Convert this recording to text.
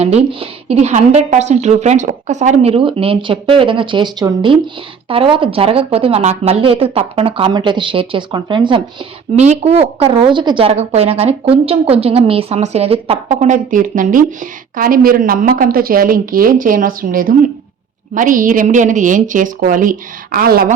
ఇది 100% true friends. ఒక్కసారి మీరు నేను చెప్పే విధంగా చేసి చూడండి. తర్వాత జరగకపోతే నాకు మళ్ళీ అయితే తప్పకుండా కామెంట్లు అయితే షేర్ చేసుకోండి ఫ్రెండ్స్. మీకు ఒక్క రోజుకి జరగకపోయినా కానీ కొంచెం కొంచెంగా మీ సమస్య అనేది తప్పకుండా అయితే తీరుతుందండి. కానీ మీరు నమ్మకంతో చేయాలి, ఇంకేం చేయనవసరం లేదు. మరి ఈ రెమెడీ అనేది ఏం చేసుకోవాలి? ఆ లవంగ.